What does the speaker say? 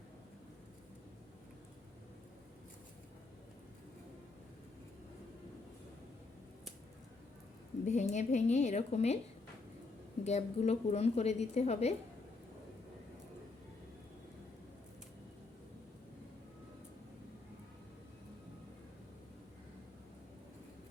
ভেঙে ভেঙে এরকমের গ্যাপগুলো পূরণ করে দিতে হবে।